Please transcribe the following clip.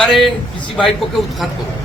আরে পিসি ভাইপোকে উৎখাত করব।